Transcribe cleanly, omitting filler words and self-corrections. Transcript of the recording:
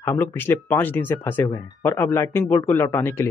हम लोग पिछले 5 दिन से फंसे हुए हैं और अब लाइटनिंग बोल्ट को लौटाने के लिए।